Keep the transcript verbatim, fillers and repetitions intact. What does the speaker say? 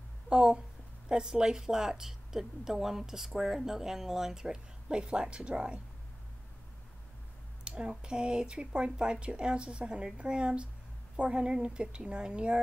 Oh, that's lay flat, the, the one with the square and the, and the line through it. Lay flat to dry. Okay, three point five two ounces, a hundred grams, four hundred fifty-nine yards.